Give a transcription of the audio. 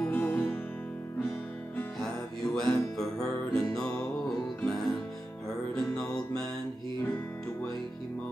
Have you ever heard an old man? Heard an old man hear the way he moans?